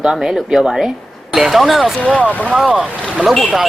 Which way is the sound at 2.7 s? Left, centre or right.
Right.